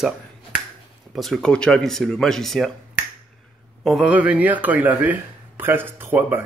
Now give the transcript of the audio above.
Ça. Parce que Coach Xavi, c'est le magicien. On va revenir quand il avait presque 3, ben,